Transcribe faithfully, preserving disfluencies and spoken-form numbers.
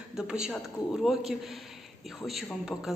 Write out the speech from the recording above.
До початку уроків і хочу вам показати.